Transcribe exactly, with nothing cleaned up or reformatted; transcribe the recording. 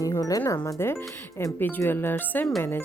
হলেন আমাদের MP জুয়েলার্সের manager.